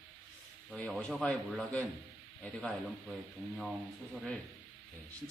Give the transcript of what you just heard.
저희 어셔가의 몰락은 에드가 앨런 포의 동명 소설을.